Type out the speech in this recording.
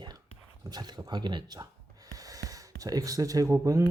그럼 z값 확인했죠. 자, x제곱은